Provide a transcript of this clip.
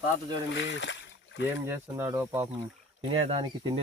తాత చూడండి ఏం చేస్తున్నాడో పాపం, తినేదానికి తిండి.